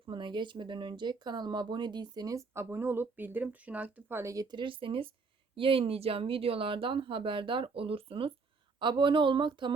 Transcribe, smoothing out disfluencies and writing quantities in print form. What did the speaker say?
Yapımına geçmeden önce kanalıma abone değilseniz abone olup bildirim tuşunu aktif hale getirirseniz yayınlayacağım videolardan haberdar olursunuz. Abone olmak tamamen